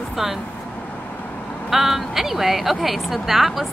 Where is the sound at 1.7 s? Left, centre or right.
Centre.